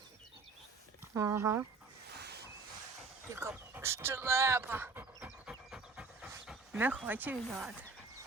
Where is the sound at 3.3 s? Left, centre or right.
Centre.